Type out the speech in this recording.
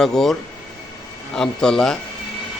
Nagar, Amtala.